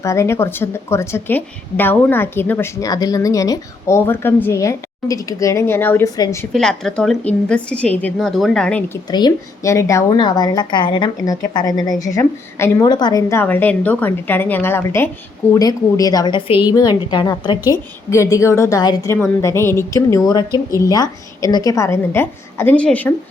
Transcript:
അതെന്നെ കുറച്ചൊക്കെ ഡൗൺ ആക്കിയിരുന്നു. പക്ഷെ അതിൽ നിന്ന് ഞാൻ ഓവർകം ചെയ്യാൻ കൊണ്ടിരിക്കുകയാണ്. ഞാൻ ആ ഒരു ഫ്രണ്ട്ഷിപ്പിൽ അത്രത്തോളം ഇൻവെസ്റ്റ് ചെയ്തിരുന്നു. അതുകൊണ്ടാണ് എനിക്ക് ഇത്രയും ഞാൻ ഡൗൺ ആവാനുള്ള കാരണം എന്നൊക്കെ പറയുന്നുണ്ട്. അതിനുശേഷം അനുമോൾ പറയുന്നത് അവളുടെ എന്തോ കണ്ടിട്ടാണ് ഞങ്ങൾ അവളുടെ കൂടെ കൂടിയത്, അവളുടെ ഫെയിം കണ്ടിട്ടാണ്. അത്രയ്ക്ക് ഗതികേടോ ദാരിദ്ര്യമൊന്നും തന്നെ എനിക്കും നൂറയ്ക്കും ഇല്ല എന്നൊക്കെ പറയുന്നുണ്ട്. അതിനുശേഷം.